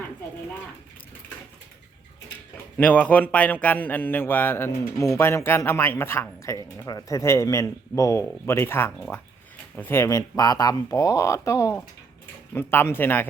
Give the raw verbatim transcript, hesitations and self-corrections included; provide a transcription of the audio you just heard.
ใส่ในล่าง นึกว่าคนไปนำกันอันนึกว่าอันหมู่ไปนำกันเอาไม้มาถังแข่งแท้ๆแม่นบ่บ่ได้ถังว่ะ แท้ๆแม่นปลาตำปอโต มันตำใส่หน้า